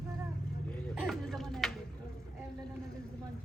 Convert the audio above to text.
Ne zaman evlendim? Evlenene ne zaman?